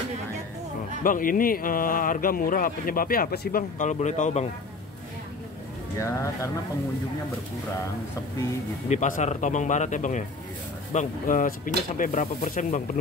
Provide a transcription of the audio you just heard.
Naik. Bang, ini harga murah, penyebabnya apa sih Bang? Kalau boleh tahu Bang? Ya, karena pengunjungnya berkurang, sepi gitu. Di pasar Tomang Barat ya Bang ya? Iya. Bang, sepinya sampai berapa persen Bang?